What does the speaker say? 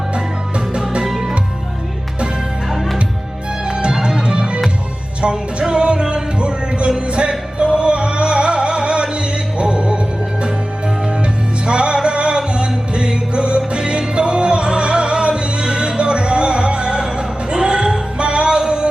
청춘은 붉은색도 아니고 사랑은 핑크빛도 아니더라. 마음.